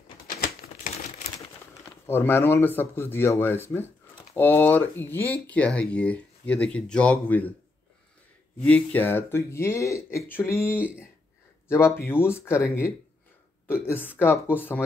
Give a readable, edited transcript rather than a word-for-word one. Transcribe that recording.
और मैनुअल में सब कुछ दिया हुआ है इसमें। और ये क्या है, ये देखिए जॉग व्हील, ये क्या है? तो ये एक्चुअली जब आप यूज़ करेंगे तो इसका आपको समझ।